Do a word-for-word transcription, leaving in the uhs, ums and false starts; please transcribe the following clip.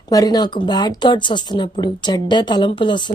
మరి నాకు bad thoughts వస్తున్నప్పుడు, చెడ్డ తలంపులు వస్తున్నప్పుడు.